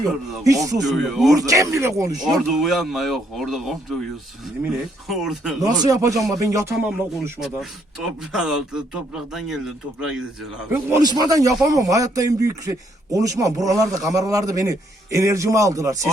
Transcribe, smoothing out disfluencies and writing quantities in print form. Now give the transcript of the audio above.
Hiç Orada komple susmuyor. uyuyor. Uyurken bile konuşuyor. Orada uyanma yok. Orada komple uyuyorsun. Yemin et. Orada Nasıl yapacağım la, ben yatamam la konuşmadan. Toprağın altı, topraktan geldin, toprağa gideceksin abi. Ben konuşmadan yapamam. Hayatta en büyük şey konuşmam. Buralarda kameralarda beni enerjimi aldılar.